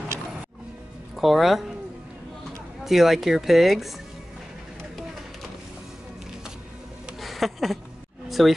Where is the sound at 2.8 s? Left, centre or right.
Centre.